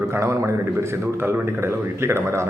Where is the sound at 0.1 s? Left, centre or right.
Right.